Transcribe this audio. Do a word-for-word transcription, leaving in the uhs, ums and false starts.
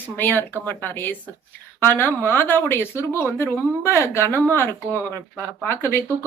சுமையா இருக்க மாட்டார் இயேசு. ஆனா மாதாவுடைய சுரூபம் வந்து ரொம்ப கனமா இருக்கும், பார்க்கவே தூக்க.